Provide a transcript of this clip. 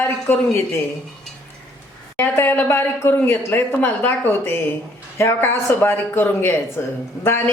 बारीक करून घेते. आता याला बारीक करून घेतलंय, तुम्हाला दाखवते. ह्या का असं बारीक करून घ्यायचं दाणे.